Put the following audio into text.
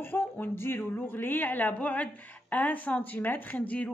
ونديروا l'ourlet على بعد 1 سنتيمتر، نديروا.